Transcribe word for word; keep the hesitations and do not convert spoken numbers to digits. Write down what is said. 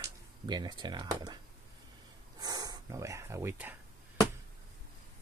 Bien estrenados además. Uf, no veas, agüita.